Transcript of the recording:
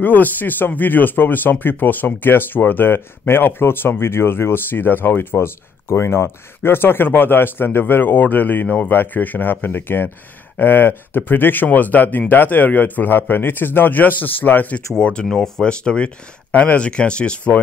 We will see some videos, probably some people, some guests who are there may upload some videos. We will see that how it was going on. We are talking about Iceland, a very orderly, evacuation happened again. The prediction was that in that area it will happen. It is now just slightly toward the northwest of it. And as you can see, it's flowing.